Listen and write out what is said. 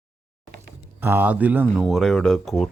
Adila നൂറയോട്.